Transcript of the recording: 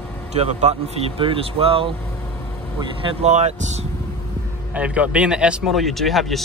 Do have a button for your boot as well, or your headlights. And you've got, being the S model, you do have your